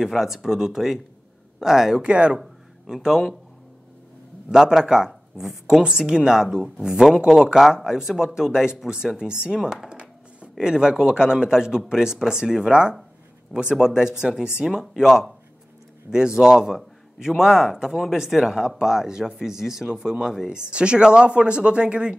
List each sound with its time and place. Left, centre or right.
0.0 s speech: centre
2.0 s a woman's voice: right
2.4 s a sound: centre
4.5 s speech: centre
16.3 s a woman's voice: centre